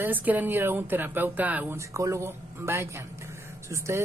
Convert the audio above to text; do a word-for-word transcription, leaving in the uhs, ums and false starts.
Ustedes quieren ir a un terapeuta, a un psicólogo, vayan. Si ustedes